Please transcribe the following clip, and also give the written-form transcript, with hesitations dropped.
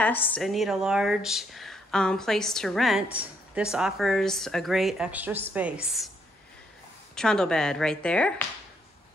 And need a large place to rent, this offers a great extra space. Trundle bed right there.